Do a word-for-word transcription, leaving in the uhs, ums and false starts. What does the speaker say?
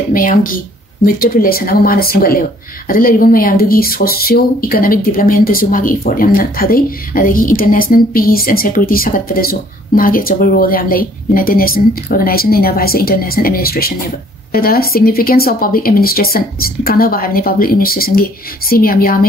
ꯃꯌꯥꯝꯒꯤ mutual relation ꯑꯃ ꯃꯥꯅ ꯁꯦꯝꯒꯠꯂꯦꯕ। ꯑꯗ ꯂꯩꯔꯤꯕ ꯃꯌꯥꯝꯗꯨꯒꯤ ꯁꯣꯁꯤꯌꯣ ꯏꯀꯣꯅꯣꯃꯤꯛ ꯗꯤꯕꯂꯞꯃꯦꯟꯇꯁꯨ ꯃꯥꯒꯤ ꯏꯐꯣꯔꯠ ꯌꯥꯝꯅ ꯊꯥꯗꯩ। ꯑꯗꯒꯤ international piece and security ꯁꯥꯒꯠꯄꯗꯁꯨ ꯃꯥꯒꯤ ꯑꯆꯧꯕ ꯔꯣꯜ ꯌꯥꯝ ꯂꯩ। United nation organisation ꯅꯩꯅꯕ ꯍꯥꯏꯁꯦ ꯏꯟꯇꯔꯅꯦꯁꯅꯦꯜ ꯑꯦꯗꯃꯤꯅꯤꯁꯇ꯭ꯔꯦꯁꯟꯅꯦꯕ। The significance of public administration, ꯀꯥꯟꯅꯕ ꯍꯥꯏꯕꯅꯤ ꯄꯕ꯭ꯂꯤꯛ ꯑꯦꯗꯃꯤꯅꯤꯁꯇ꯭ꯔꯦꯁꯟꯒꯤ ꯁꯤ ꯃꯌꯥꯝ ꯌꯥꯝꯃꯦ।